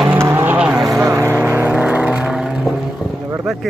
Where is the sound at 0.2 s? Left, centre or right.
Right.